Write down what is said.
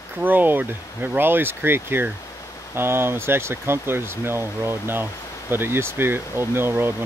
Road at Raleigh's Creek here. It's actually Kunkler's Mill Road now, but it used to be Old Mill Road when